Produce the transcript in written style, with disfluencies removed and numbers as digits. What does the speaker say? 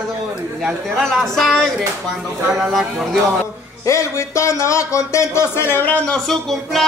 Le altera la sangre cuando jala el acordeón. El Huito andaba contento celebrando su cumpleaños.